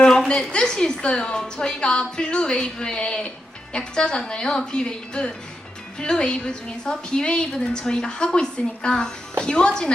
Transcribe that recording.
네, 뜻이 있어요. 저희가 Blue Wave의 약자잖아요. B-Wave. Blue Wave 중에서 B-Wave는 저희가 하고 있으니까 비워진.